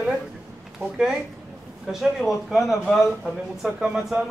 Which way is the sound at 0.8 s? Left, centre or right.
Right.